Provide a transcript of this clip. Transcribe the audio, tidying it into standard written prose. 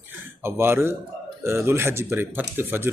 அவ்வாறு துல்ஹஜ் பிறை 10 ஃபஜ்ர்.